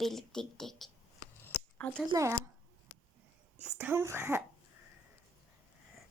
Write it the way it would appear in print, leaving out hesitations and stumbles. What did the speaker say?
Birlikte gidelim. Adana'ya. İstanbul'a.